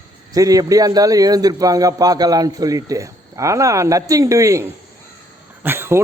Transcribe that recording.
சரி, எப்படியா இருந்தாலும் எழுந்திருப்பாங்க பார்க்கலான்னு சொல்லிட்டு. ஆனால் நத்திங் டூயிங்.